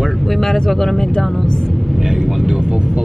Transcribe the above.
We might as well go to McDonald's. Yeah, you want to do a full.